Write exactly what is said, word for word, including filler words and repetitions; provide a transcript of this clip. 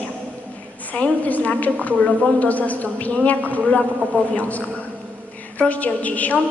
Sejm wyznaczy królową do zastąpienia króla w obowiązkach. Rozdział dziesiąty.